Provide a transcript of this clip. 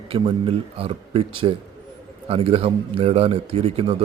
മുന്നിൽ അർപ്പിച്ച് അനുഗ്രഹം നേടാൻ എത്തിയിരിക്കുന്നത്.